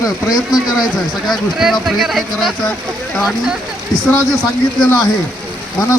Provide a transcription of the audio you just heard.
प्रयत्न करायचा आहे, सगळ्या गोष्टीला प्रयत्न करायचा आहे. आणि तिसरा जे सांगितलेलं आहे, मना.